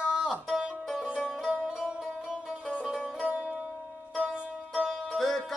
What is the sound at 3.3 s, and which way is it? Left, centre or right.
Music, centre.